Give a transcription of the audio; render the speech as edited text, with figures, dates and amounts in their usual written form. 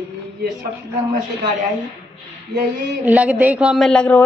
ये सफेद रंग में से गाड़ी आई। ये लग देखो हमें लग रहा।